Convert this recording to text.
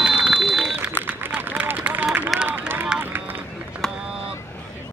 Good job.